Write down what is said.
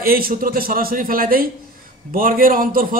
এই সূত্রতে সরাসরি ফেলাই দেই, বর্গের অন্তর্ফল।